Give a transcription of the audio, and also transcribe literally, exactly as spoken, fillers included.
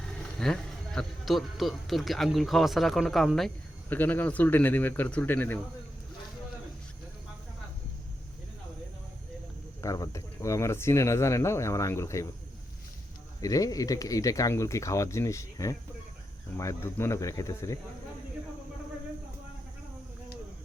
হ্যাঁ, আর তোর তোর তোর কি আঙ্গুল খাওয়া ছাড়া কোনো কাম নাই? ওখানে কেন চুল টেনে দিব, একবার চুল টেনে দিব। কারবার দেখ, ও আমার চিনে না জানে না, ও আমার আঙ্গুল খাইব রে। এটা কি, এইটাকে আঙ্গুল কি খাওয়ার জিনিস? হ্যাঁ, মায়ের দুধ মনে করে খাইতেছে রে।